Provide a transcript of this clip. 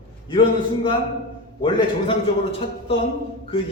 이러는 순간 원래 정상적으로 찼던 그